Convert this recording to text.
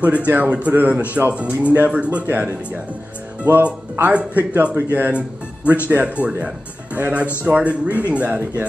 Put it down, we put it on the shelf, and we never look at it again. Well, I've picked up again Rich Dad, Poor Dad, and I've started reading that again.